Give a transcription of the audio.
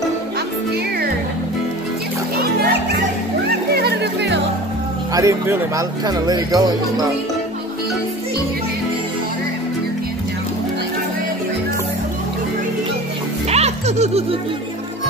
I'm scared. How did it feel? I didn't feel him. I kind of let it go in his mouth. Keep your hand in the water and put your hand down. Like,